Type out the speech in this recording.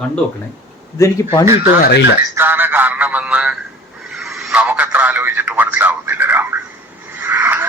കണ്ടു നോക്കണേ, ഇതെനിക്ക് പണി കിട്ടുമെന്ന് അറിയില്ല. അടിസ്ഥാന കാരണമെന്ന് നമുക്കെത്ര ആലോചിച്ചിട്ട് മനസ്സിലാവുന്നില്ല രാഹുൽ.